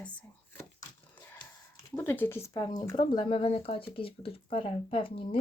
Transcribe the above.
Будуть якісь певні проблеми виникати, якісь будуть певні.